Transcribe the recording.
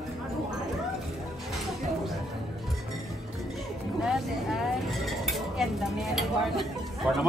Det er enda mer barn. Barna.